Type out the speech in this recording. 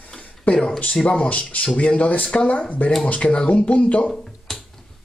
Pero si vamos subiendo de escala, veremos que en algún punto